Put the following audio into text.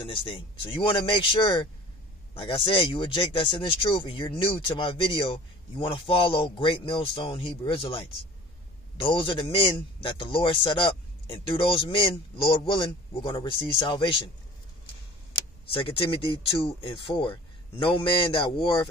In this thing. So you want to make sure, like I said, you a Jake that's in this truth and you're new to my video, you want to follow Great Millstone Hebrew Israelites. Those are the men that the Lord set up, and through those men, Lord willing, we're going to receive salvation. 2 Timothy 2:4. No man that warreth